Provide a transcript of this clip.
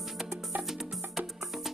(no speech)